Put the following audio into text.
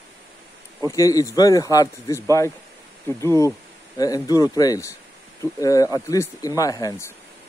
Okay, it's very hard this bike to do enduro trails, at least in my hands.